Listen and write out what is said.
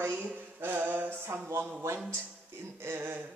Someone went in.